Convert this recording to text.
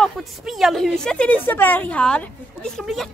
På ett spelhuset i Liseberg här. Och det ska bli.